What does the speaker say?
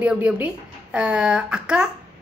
அப்படி அப்படி அக்கா.